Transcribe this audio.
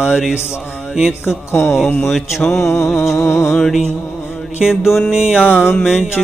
वारिस एक कौम छोड़ी कि दुनिया में।